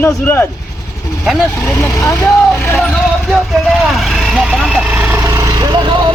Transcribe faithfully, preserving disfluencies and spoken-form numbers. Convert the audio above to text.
નો સૂરજ. હેને સૂરજ ને આવજો, પેડા ખાવા આવજો, પેડા. ના, તરત. પેડા ખાવા.